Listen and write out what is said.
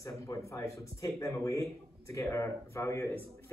7.5. So to take them away, to get our value is